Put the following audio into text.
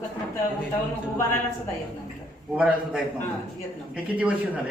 उठावून उभारायला सुद्धा येत नव्हतं. उभं राहायला सुद्धा येत नव्हतं. हा, येत नव्हतं. हे किती वर्ष झाले?